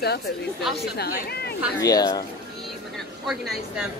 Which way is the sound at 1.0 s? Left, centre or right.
Left.